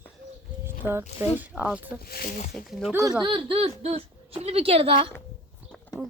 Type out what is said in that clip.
4, 5, 6, 7, 8, 9, 10. Dur dur dur dur. Şimdi bir kere daha.